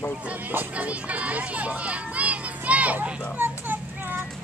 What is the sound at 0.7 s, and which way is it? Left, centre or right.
A child's voice, right.